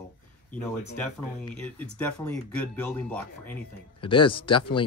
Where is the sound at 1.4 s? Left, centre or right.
Centre.